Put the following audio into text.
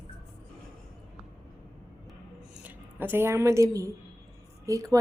आता यामध्ये मी एक